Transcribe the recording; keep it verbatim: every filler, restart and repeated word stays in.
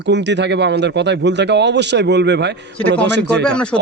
কমতি থাকে বা আমাদের কথায় ভুল থাকে অবশ্যই বলবে ভাই, কোনো দর্শক সেটা কমেন্ট করবে, যে এটা। আমরা।